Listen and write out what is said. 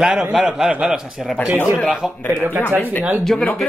Claro. O sea, si repasamos su trabajo. Perdió caché al final. Yo creo que.